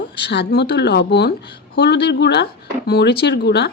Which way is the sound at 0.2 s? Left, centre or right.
Left.